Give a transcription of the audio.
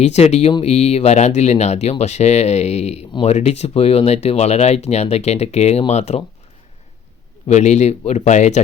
ഈ ചെടിയും ഈ വരാന്തിൽ തന്നെ ആദ്യം, പക്ഷേ ഈ മുരടിച്ച് പോയി വന്നിട്ട് വളരായിട്ട് ഞാൻ എന്താക്കി അതിന്റെ കേങ്ങ് മാത്രം വെളിയിൽ ഒരു പഴയ.